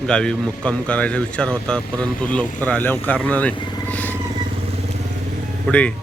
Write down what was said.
गावी मुक्काम करायचा विचार होता, परंतु लवकर आल्या कारणाने पुढे.